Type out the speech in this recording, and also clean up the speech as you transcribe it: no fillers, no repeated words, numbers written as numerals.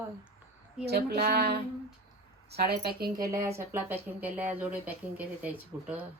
चपला, साड्या पॅकिंग केल्या, चपला पॅकिंग केल्या, जोडे पॅकिंग केले त्याची बुटं.